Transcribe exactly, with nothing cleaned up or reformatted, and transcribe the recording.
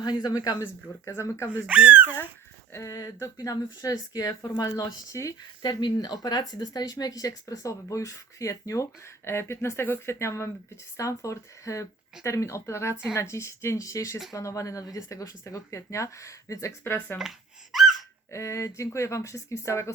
Kochani, zamykamy zbiórkę. Zamykamy zbiórkę. e, Dopinamy wszystkie formalności. Termin operacji dostaliśmy jakiś ekspresowy, bo już w kwietniu. e, piętnastego kwietnia mamy być w Stamford. E, Termin operacji na dziś, dzień dzisiejszy jest planowany na dwudziestego szóstego kwietnia, więc ekspresem. E, Dziękuję Wam wszystkim z całego